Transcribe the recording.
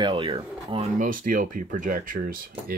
Failure on most DLP projectors.